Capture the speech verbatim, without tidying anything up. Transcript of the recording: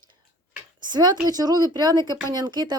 Святвечорові пряники, панянки та